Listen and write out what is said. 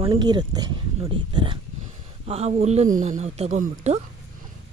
ಒಣಗಿರುತ್ತೆ ನೋಡಿ ಈ ಥರ. ಆ ಹುಲ್ಲನ್ನು ನಾವು ತಗೊಂಬಿಟ್ಟು.